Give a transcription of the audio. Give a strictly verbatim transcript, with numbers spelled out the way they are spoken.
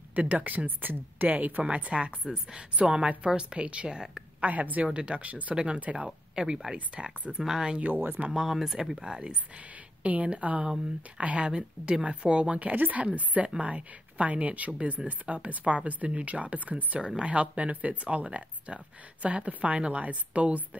Deductions today for my taxes. So on my first paycheck, I have zero deductions. So they're gonna take out everybody's taxes, mine, yours, my mom's, everybody's. And um, I haven't did my four oh one k. I just haven't set my financial business up as far as the new job is concerned, my health benefits, all of that stuff. So I have to finalize those things.